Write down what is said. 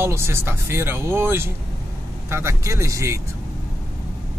Sexta-feira hoje, tá daquele jeito.